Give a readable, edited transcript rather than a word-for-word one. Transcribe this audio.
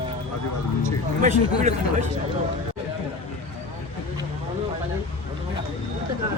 అది వాళ్ళకి.